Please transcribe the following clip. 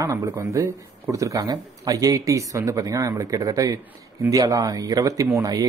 நம்மளுக்கு வந்து கொடுத்துருக்காங்க. ஐஐடிஸ் வந்து பார்த்தீங்கன்னா நம்மளுக்கு கிட்டத்தட்ட இந்தியாவில் 23.